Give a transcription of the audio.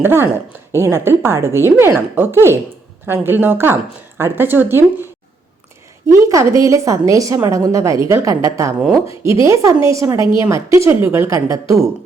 ാണ്. ഈണത്തിൽ പാടുകയും വേണം. ഓക്കെ, എങ്കിൽ നോക്കാം അടുത്ത ചോദ്യം. ഈ കവിതയിലെ സന്ദേശമടങ്ങുന്ന വരികൾ കണ്ടെത്താമോ? ഇതേ സന്ദേശമടങ്ങിയ മറ്റു ചൊല്ലുകൾ കണ്ടെത്തൂ.